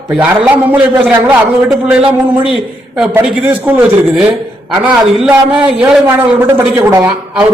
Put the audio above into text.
இப்ப யாரெல்லாம் மும்மொழி பேசுறாங்களோ அவங்க வீட்டு பிள்ளைகள்லாம் 3 மொழி படிக்குது, ஸ்கூல் வச்சிருக்குது. ஆனா அது இல்லாம ஏழை மாணவர்கள் மட்டும் படிக்க கூடாதான். அவர்.